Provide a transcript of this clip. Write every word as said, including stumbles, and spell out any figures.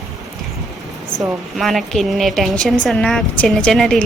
So మనకి ఎన్ని tensions ఉన్నా చిన్న చిన్న.